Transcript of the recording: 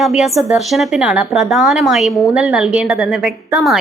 വിദ്യാഭ്യാസ ദർശനത്തിനാണ് പ്രധാനമായും ഊന്നൽ നൽകേണ്ടതെന്ന് വ്യക്തമായി.